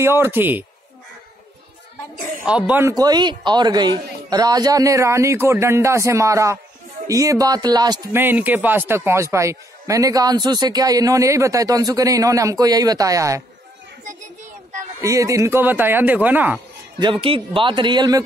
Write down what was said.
और थी और बन कोई और गई। राजा ने रानी को डंडा से मारा। ये बात लास्ट में इनके पास तक पहुंच पाई। मैंने कहा अंशु से क्या इन्होंने यही बताया? तो अंशु कह रहे इन्होंने हमको यही बताया है, ये इनको बताया। देखो ना, जबकि बात रियल में।